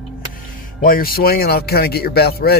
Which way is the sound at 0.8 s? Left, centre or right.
Left.